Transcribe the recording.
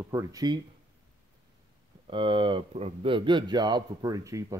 Pretty cheap. Do a good job for pretty cheap, I